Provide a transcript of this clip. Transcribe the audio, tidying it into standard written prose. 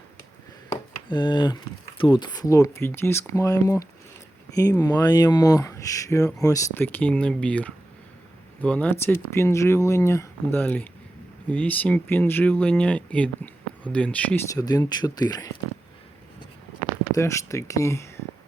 Тут floppy disk маємо. І маємо ще ось такий набір. 12 пін живлення, далі 8 пін живлення і 1, 6, 1, 4. Теж такий.